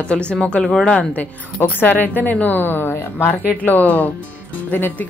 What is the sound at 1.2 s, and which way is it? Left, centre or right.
A woman's voice, left.